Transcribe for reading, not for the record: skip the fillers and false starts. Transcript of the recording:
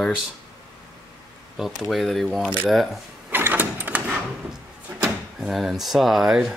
Built the way that he wanted it. And then inside,